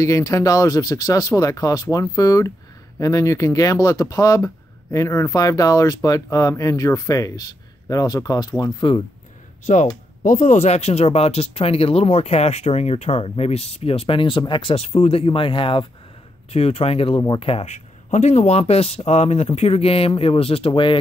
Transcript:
You gain $10 if successful. That costs 1 food. And then you can gamble at the pub and earn $5, but end your phase. That also costs 1 food. So both of those actions are about just trying to get a little more cash during your turn. Maybe, you know, spending some excess food that you might have to try and get a little more cash. Hunting the Wompus in the computer game, it was just a way,